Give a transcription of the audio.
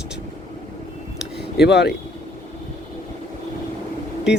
এবার টি।